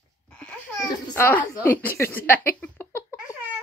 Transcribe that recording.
Oh, I need your table.